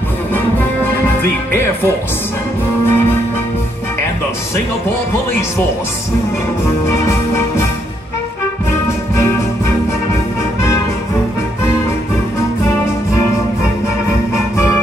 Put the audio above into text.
The Air Force, and the Singapore Police Force.